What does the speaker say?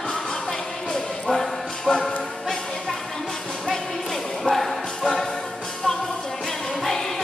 Baby, work, work. When you're driving me crazy, work, work. Don't you get lazy.